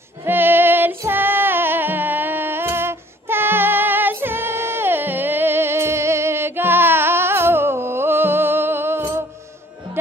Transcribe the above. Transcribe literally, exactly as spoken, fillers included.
ፍልሰተ ሥጋው።